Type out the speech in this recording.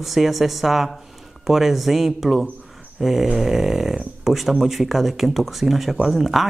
Você acessar, por exemplo, poxa, está modificado aqui, não estou conseguindo achar quase nada. Ah,